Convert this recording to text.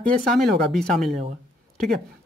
ए शामिल होगा, बी शामिल नहीं होगा, ठीक है।